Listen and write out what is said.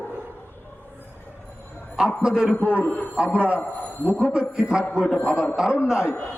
আপনাদের উপর আমরা মুখাপেক্ষী থাকবো এটা ভাবার কারণ নাই।